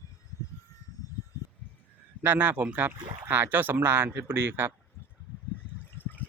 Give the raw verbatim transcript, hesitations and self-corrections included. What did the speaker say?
ด้านหน้าผมครับ หาดเจ้าสำราญเพชรบุรีครับ